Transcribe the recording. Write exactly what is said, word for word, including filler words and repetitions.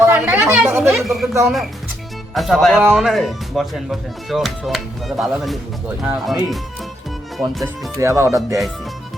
ঠান্ডা কাতে আছে। তোর কাছে যাও না। আচ্ছা ভাই, বসেন বসেন। শোন শোন, তোকে ভালো ফেলে বুঝতো। হ্যাঁ, আমি পঞ্চাশ পিস আবার অর্ডার দিয়েছি।